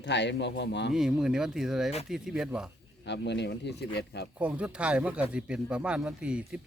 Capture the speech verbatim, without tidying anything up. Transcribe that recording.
ถ่ายเห็นบ่พ่อหมอ นี่มื้อนี้วันที่เท่าไหร่วันที่สิบเอ็ดบ่ ครับมื้อนี้วันที่สิบเอ็ดครับ โค้งสุดท้ายมันก็สิเป็นประมาณวันที่สิบ